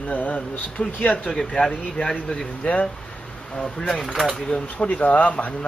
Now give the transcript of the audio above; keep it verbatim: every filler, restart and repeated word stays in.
있는 스풀 기어 쪽의 베어링, 이 베어링도 지금 현재 어, 불량입니다. 지금 소리가 많이.